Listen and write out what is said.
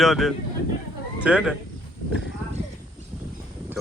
છે ને.